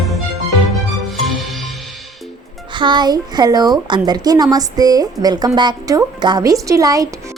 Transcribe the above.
Hi, hello, అందరికీ నమస్తే. Welcome back to Gavi's Delight.